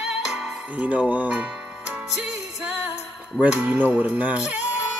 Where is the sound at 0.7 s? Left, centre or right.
Right.